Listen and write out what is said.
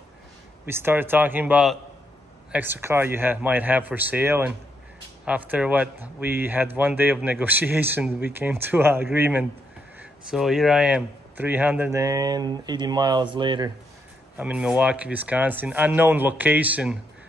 We started talking about extra car you might have for sale, and after what we had one day of negotiations, we came to an agreement. So here I am, 380 miles later. I'm in Milwaukee, Wisconsin, unknown location.